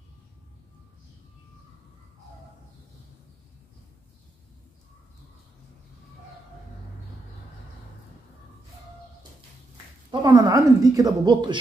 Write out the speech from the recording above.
طبعا أنا عامل دي كده ببطء.